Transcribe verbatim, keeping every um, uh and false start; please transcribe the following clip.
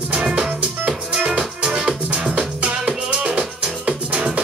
(no speech)